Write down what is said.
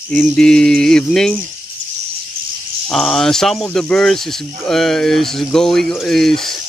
In the evening. Some of the birds is.